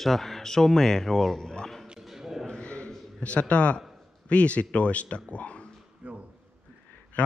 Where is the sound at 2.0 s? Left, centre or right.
Centre.